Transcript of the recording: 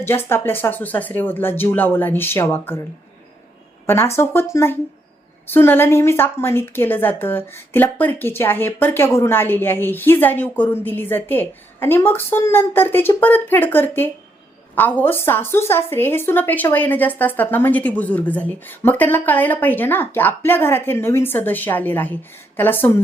जास्त आपल्या सासू सासरेवरला जीव लावला आणि सेवा करल. पण असं होत नाही. सुनाला नेहमीच अपमानित केलं जातं. तिला परकेची आहे, परक्या घरून आलेली आहे ही जाणीव करून दिली जाते आणि मग सून नंतर त्याची परतफेड करते. अहो, सासू सासरे हे सुनापेक्षा वयानं जास्त असतात ना, म्हणजे ती बुजुर्ग झाली. मग त्यांना कळायला पाहिजे ना की आपल्या घरात हे नवीन सदस्य आलेलं आहे, त्याला समजून.